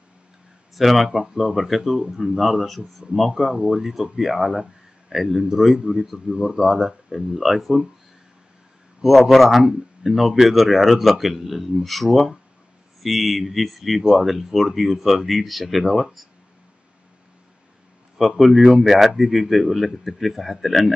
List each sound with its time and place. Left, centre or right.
0.7 s speech: centre
6.2 s speech: centre
6.6 s speech: centre
9.3 s speech: centre
18.1 s speech: centre